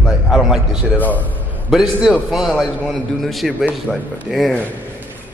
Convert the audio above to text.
Like, I don't like this shit at all. But it's still fun, like just going to do new shit. But it's just like, bro, damn.